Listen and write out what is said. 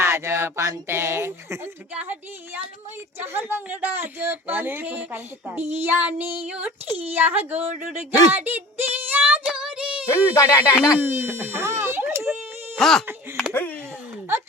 রাজপন্থে। গাড়িয়াল মুই চাহলং রাজপন্থে, বিয়ানি উঠিয়া গরুর গাড়ি দিয়া জুড়ি। হ্যাঁ।